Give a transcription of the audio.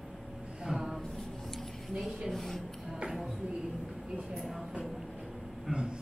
Nation, mostly in Asia and also.